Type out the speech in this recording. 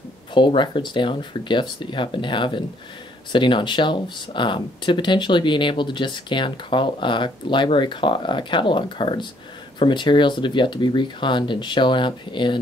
Pull records down for gifts that you happen to have in sitting on shelves, to potentially being able to just scan library catalog cards for materials that have yet to be reconned and showing up